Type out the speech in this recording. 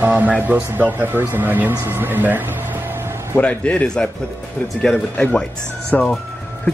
I had roasted bell peppers and onions in there. What I did is I put it together with egg whites. So cooked